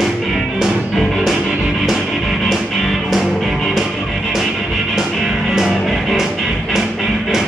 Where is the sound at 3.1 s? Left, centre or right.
Centre.